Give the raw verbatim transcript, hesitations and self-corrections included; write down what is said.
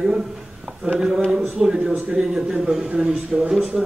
Район, формирование условий для ускорения темпов экономического роста.